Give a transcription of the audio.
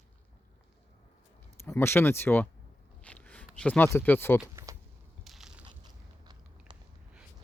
Машина ціла. 16 500.